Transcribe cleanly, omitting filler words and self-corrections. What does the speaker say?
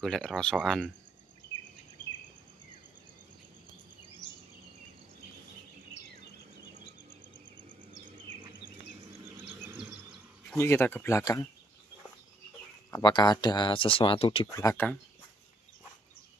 Golek rosokan. Ini kita ke belakang. Apakah ada sesuatu di belakang?